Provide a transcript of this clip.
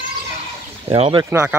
É obra que não acaba.